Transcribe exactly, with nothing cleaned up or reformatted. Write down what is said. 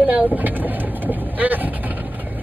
No. Uh.